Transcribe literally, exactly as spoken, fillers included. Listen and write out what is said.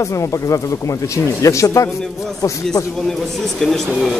Вам показати документи чи ні? Якщо так, Вони у вас, пос- якщо вони у вас є, звісно, ви.